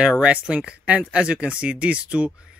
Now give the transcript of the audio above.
Wrestling, and as you can see, these two